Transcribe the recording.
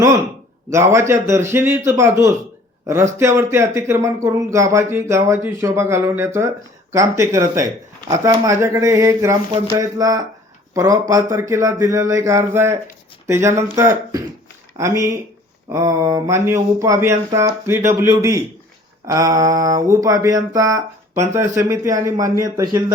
म्हणून गावाच्या दर्शनीच बाजूस रस्त्यावरती अतिक्रमण करून गावाची शोभा घालवण्याचं काम ते करत आहेत. आता माझ्याकडे हे ग्रामपंचायतला परवा 5 तारखेला दिलेला एक अर्ज आहे. त्याच्यानंतर आम्ही माननीय उपअभियंता PWD, उपअभियंता पंचायत समिती आणि माननीय तहसीलदार.